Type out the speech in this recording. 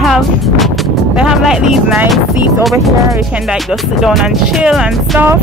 They have like these nice seats over here. You can like just sit down and chill.